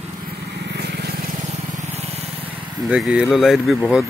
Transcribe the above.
देखिए yellow light भी बहुत।